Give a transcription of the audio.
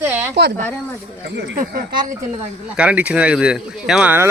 போதும். கரண்டி சின்னதாக இருக்குது. ஏமா அதனால்.